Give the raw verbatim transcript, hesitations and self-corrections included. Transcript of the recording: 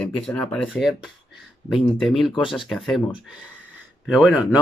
Empiezan a aparecer veinte mil cosas que hacemos. Pero bueno, no.